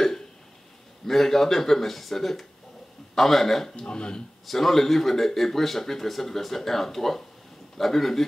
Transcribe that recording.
Mais regardez un peu Melchisédek. Amen. Hein? Amen. Selon le livre de Hébreux chapitre 7 verset 1 à 3, la Bible dit.